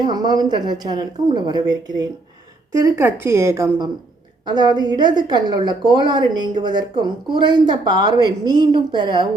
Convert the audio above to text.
அம்மாவின் தந்தை சேனலுக்கு உங்களை வரவேற்கிறேன். திருக்கச்சி ஏகம்பம், அதாவது இடது கண்ணில் உள்ள கோளாறு நீங்குவதற்கும் குறைந்த பார்வை மீண்டும் பெற.